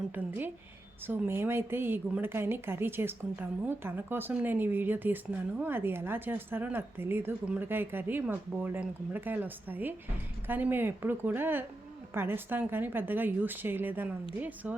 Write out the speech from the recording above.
ఉంటుంది. సో మేమైతే ఈ గుమ్మడికాయని కర్రీ చేసుకుంటాము. తన కోసం నేను ఈ వీడియో తీస్తున్నాను. అది ఎలా చేస్తారో నాకు తెలీదు. గుమ్మడికాయ కర్రీ మాకు బోల్డన్ని గుమ్మడికాయలు వస్తాయి, కానీ మేము ఎప్పుడు కూడా పడేస్తాం, కానీ పెద్దగా యూస్ చేయలేదని ఉంది. సో.